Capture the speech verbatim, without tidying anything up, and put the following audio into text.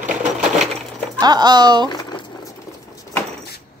Uh-oh.